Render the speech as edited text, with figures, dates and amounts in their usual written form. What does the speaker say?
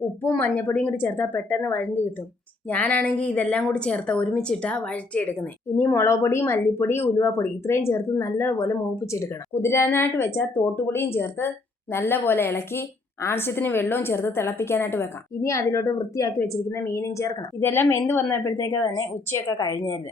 ഉപ്പും മഞ്ഞപ്പൊടിയും കൂടി ചേർത്താൽ പെട്ടെന്ന് വഴണ്ടി കിട്ടും. ഞാനാണെങ്കിൽ ഇതെല്ലാം കൂടി ചേർത്ത് ഒരുമിച്ചിട്ടാ വഴറ്റിയെടുക്കുന്നത്. ഇനി മുളക് പൊടി, മല്ലിപ്പൊടി, ഉലുവാപ്പൊടി ഇത്രയും ചേർത്ത് നല്ലതുപോലെ മൂപ്പിച്ചെടുക്കണം. കുതിരാനായിട്ട് വെച്ച തോട്ടുപുളിയും ചേർത്ത് നല്ലപോലെ ഇളക്കി ആവശ്യത്തിന് വെള്ളവും ചേർത്ത് തിളപ്പിക്കാനായിട്ട് വെക്കാം. ഇനി അതിലോട്ട് വൃത്തിയാക്കി വെച്ചിരിക്കുന്ന മീനും ചേർക്കണം. ഇതെല്ലാം വെന്ത് വന്നപ്പോഴത്തേക്ക് തന്നെ ഉച്ചയൊക്കെ കഴിഞ്ഞായിരുന്നു.